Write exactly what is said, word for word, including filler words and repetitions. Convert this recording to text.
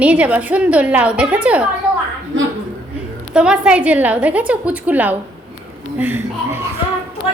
নিয়ে যাবা। সুন্দর লাউ দেখেছো, তোমার সাইজের লাউ দেখেছো, পুচকু লাউ।